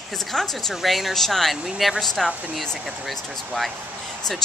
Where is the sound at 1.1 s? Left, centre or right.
Centre.